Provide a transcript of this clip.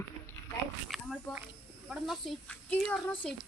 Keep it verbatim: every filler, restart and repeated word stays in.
നമ്മളിപ്പോ ഇവിടെ സെറ്റ് പറഞ്ഞ സെറ്റ്.